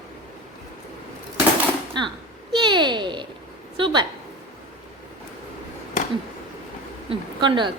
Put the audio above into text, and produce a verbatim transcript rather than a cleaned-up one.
ആ, ഏ, സൂപ്പർ. കൊണ്ടുപോ.